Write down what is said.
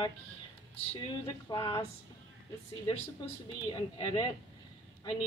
Back to the class. Let's see, there's supposed to be an edit. I need.